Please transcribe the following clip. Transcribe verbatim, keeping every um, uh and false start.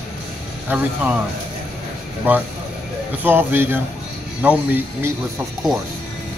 Every time. But it's all vegan, no meat, meatless, of course.